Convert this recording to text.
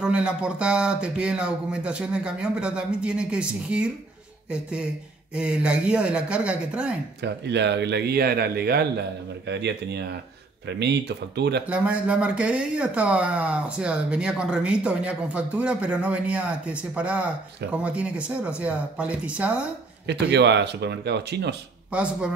En la portada te piden la documentación del camión, pero también tienen que exigir la guía de la carga que traen. Claro, ¿y la guía era legal? ¿La mercadería tenía remito, factura? La mercadería estaba, o sea, venía con remito, venía con factura, pero no venía separada como tiene que ser, o sea, paletizada. ¿Esto qué va a supermercados chinos? Va a supermercados.